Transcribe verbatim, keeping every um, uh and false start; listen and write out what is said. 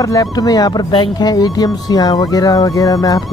Left में यहाँ पर बैंक है, A T M यहाँ वगैरह वगैरह। मैं आपको।